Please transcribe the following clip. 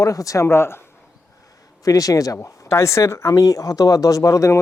পরে হচ্ছে আমরা ফিনিশিংয়ে যাব। টাইলসের আমি হয়তোবা 10-12 দিনের মধ্যে।